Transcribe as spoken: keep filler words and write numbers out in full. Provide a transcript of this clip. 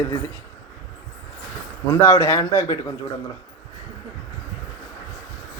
ఇది ముందు ఆవిడ హ్యాండ్ బ్యాగ్ పెట్టుకొని చూడు అందులో.